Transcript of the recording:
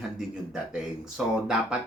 Din yung dating. So, dapat